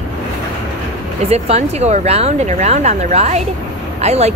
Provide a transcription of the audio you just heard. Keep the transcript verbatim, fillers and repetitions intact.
Is it fun to go around and around on the ride? I like